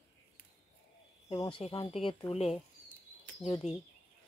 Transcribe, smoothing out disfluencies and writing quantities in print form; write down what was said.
এবং সেখান থেকে তুলে যদি।